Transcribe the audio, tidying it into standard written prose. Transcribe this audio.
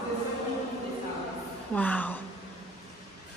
Wow.